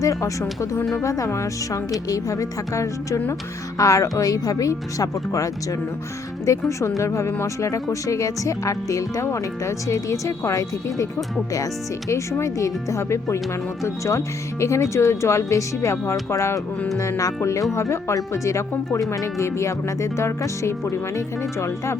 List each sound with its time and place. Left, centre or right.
0.0 s speech: left
4.2 s speech: left